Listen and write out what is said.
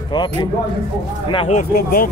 Top. Na rua ficou bom.